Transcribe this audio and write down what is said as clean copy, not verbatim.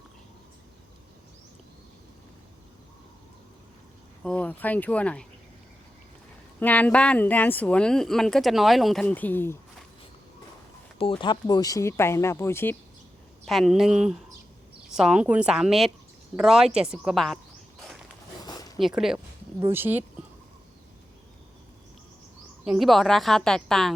โอ้ค่อยชั่วหน่อย งานบ้านงานสวนมันก็จะน้อยลงทันที ปูทับ blue sheet ไปแบบ blue sheet แผ่นหนึ่ง2 คูณ 3 เมตร 170 กว่าบาท เนี่ยเขาเรียก blue sheet อย่างที่บอกราคาแตกต่าง